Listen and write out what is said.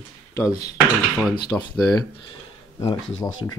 Does tend to find stuff there. Alex has lost interest.